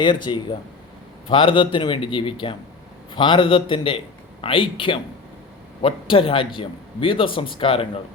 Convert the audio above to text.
Share ചെയ്യുക. ഭാരതത്തിന് വേണ്ടി ജീവിക്കാം. ഭാരതത്തിന്റെ ഐക്യം, ഒറ്റ രാജ്യം, വിവിധ സംസ്കാരങ്ങൾ.